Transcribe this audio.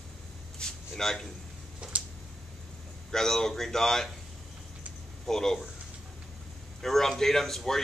And I can grab that little green dot, pull it over. Remember on datums where